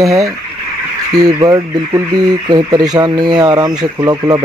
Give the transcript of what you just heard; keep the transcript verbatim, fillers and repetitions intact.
है कि बर्ड बिल्कुल भी कहीं परेशान नहीं है, आराम से खुला खुला।